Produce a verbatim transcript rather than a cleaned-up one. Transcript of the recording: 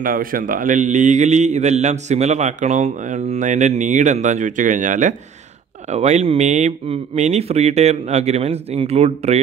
ആവശ്യം എന്താ, അല്ലെങ്കിൽ ലീഗലി ഇതെല്ലാം സിമിലർ ആക്കണോ എന്നതിന്റെ നീഡ് എന്താണെന്ന് ചോദിച്ചു കഴിഞ്ഞാൽ, while may many free trade agreements include trade.